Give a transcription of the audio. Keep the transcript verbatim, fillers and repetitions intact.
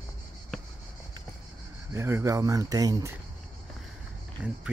Very well maintained and